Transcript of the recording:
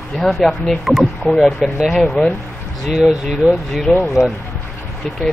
यहाँ पे आपने एक zip code add करना है 10001, ठीक है।